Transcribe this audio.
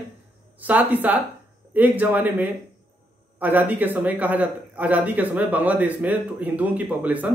साथ ही साथ एक जमाने में आज़ादी के समय कहा जाता, आज़ादी के समय बांग्लादेश में हिंदुओं की पॉपुलेशन।